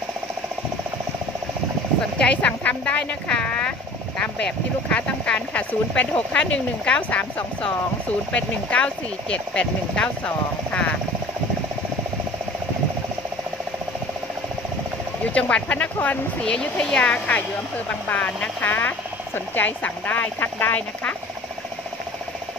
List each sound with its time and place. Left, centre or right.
2.1 s speech: left
4.2 s speech: centre
15.3 s speech: left